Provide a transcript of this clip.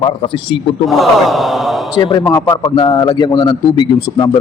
Par, kasi seafood to, mga par. Siyempre, mga par, pag nalagyan ko na ng tubig yung soup number